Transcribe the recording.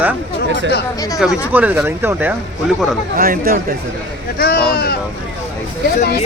ఇంకా విచ్చుకోలేదు కదా, ఇంతే ఉంటాయా ఉల్లికూరలు? ఇంతే ఉంటాయి సార్. బాగుంది, బాగుంది.